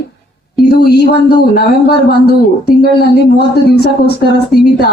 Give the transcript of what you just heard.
ಇದು ಈ ಒಂದು ನವೆಂಬರ್ ಒಂದು ತಿಂಗಳಿನಲ್ಲಿ 30 ದಿವಸಕ್ಕೋಸ್ಕರ ಸೀಮಿತ.